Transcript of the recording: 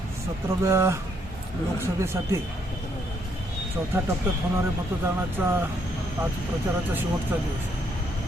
17व्या लोकसभेसाठी चौथ्या टप्प्यात होणाऱ्या मतदानाचा आज प्रचाराचा शेवटचा दिवस आहे.